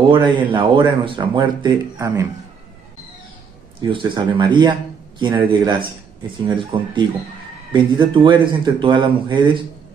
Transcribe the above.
Ahora y en la hora de nuestra muerte. Amén. Dios te salve María, llena eres de gracia, el Señor es contigo. Bendita tú eres entre todas las mujeres,